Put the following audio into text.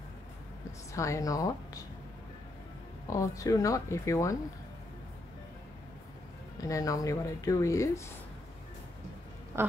Let's tie a knot, or two knot if you want. And then normally what I do is a